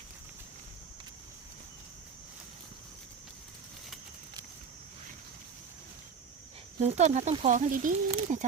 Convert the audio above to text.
หนึ่งต้นเขาต้องพอให้ดีๆนะเจ้า